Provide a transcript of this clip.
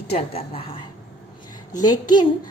कर रहा है। लेकिन